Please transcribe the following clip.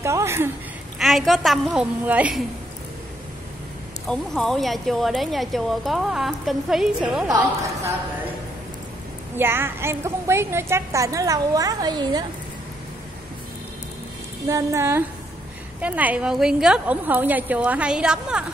Có ai có tâm hùng rồi ủng hộ nhà chùa để nhà chùa có kinh phí sửa lại. Dạ em cũng không biết nữa, chắc tại nó lâu quá hay gì đó. Nên cái này mà quyên góp ủng hộ nhà chùa hay lắm á.